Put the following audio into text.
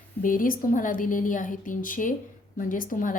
बेरीज तुम्हाला दिलेली आहे 300, म्हणजेच तुम्हाला.